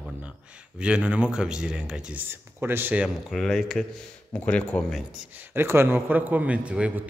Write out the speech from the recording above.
Ibyo bintu ntimukabyirengagize. Mukore share, mukore like, mukore comment. Ariko abantu bakora comment.